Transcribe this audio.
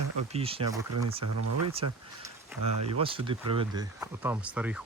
Опішня або криниця Громовиця. І вас сюди приведе. Отам старий.